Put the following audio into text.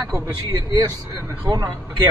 Aankomt dus hier eerst een gewone parkeer.